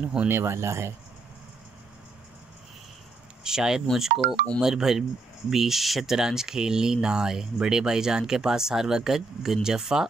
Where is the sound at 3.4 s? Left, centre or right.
Centre.